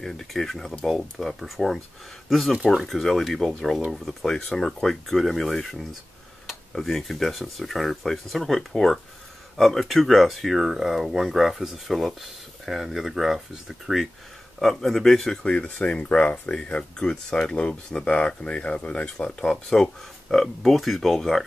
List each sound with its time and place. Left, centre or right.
0.0 s speech: centre
15.6 s speech: centre
19.4 s speech: centre